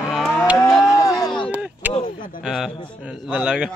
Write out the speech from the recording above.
Ah, lalaga.